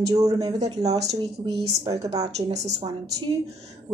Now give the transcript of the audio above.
You'll remember that last week we spoke about Genesis 1 and 2.